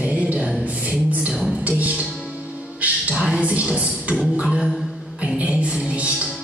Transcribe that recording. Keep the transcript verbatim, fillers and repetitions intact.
Wäldern finster und dicht stahl sich das Dunkle ein Elfenlicht.